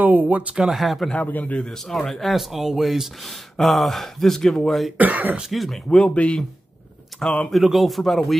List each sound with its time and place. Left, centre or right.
0.0 s speech: right
0.7 s speech: centre
1.1 s a man's voice: left
1.4 s a man's voice: left
1.7 s speech: centre
2.3 s speech: centre
4.9 s speech: right
5.5 s speech: centre
5.9 s a man's voice: left
7.2 s speech: centre
7.5 s speech: centre